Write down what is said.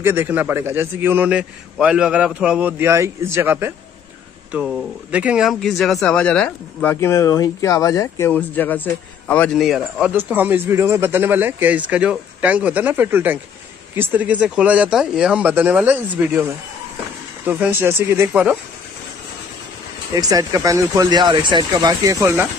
के देखना पड़ेगा। जैसे कि उन्होंने ऑयल वगैरह थोड़ा बहुत दिया है इस जगह पे, तो देखेंगे हम किस जगह से आवाज़ आ रहा है। बाकी में वहीं की आवाज़ है कि उस जगह से आवाज़ नहीं आ रहा है। और दोस्तों हम इस वीडियो में बताने वाले हैं कि इसका जो टैंक होता है ना, पेट्रोल टैंक, किस तरीके से खोला जाता है, ये हम बताने वाले हैं इस वीडियो में। तो फ्रेंड्स जैसे कि देख पा रहे हो, एक साइड का पैनल खोल दिया और एक साइड का बाकी है खोलना।